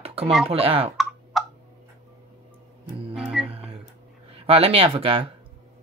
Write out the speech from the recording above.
Come on, pull it out. No. Right, let me have a go.